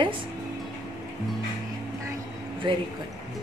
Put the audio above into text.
Is? Very good.